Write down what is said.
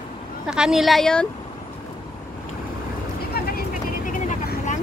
Sa kanila yon. Di ba ganyan ka dito, ganyan mo lang?